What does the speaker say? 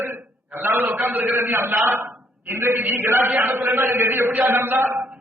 கல்லாவில் உட்கார்ந்து இருக்கிற நீ அல்லா, இன்றைக்கு நீ கிராக்கி அனுப்பலைன்னா என் கதி எப்படி ஆகும்?